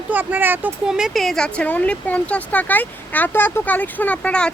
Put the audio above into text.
তো আপনারা এত কমে পেয়ে যাচ্ছেন, অনলি 50 টাকায় এত এত কালেকশন আপনারা।